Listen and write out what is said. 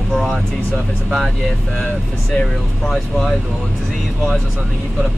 Variety, so if it's a bad year for cereals price-wise or disease-wise or something, you've got a